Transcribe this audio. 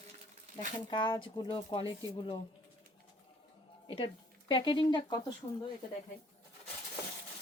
দেখেন কাজগুলো, কোয়ালিটিগুলো, এটার প্যাকেজিংটা কত সুন্দর, এটা দেখাই।